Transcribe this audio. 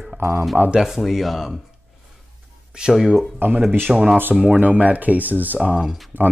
I'll definitely show you. I'm going to be showing off some more Nomad cases on